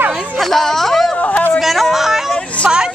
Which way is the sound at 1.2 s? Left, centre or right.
Left.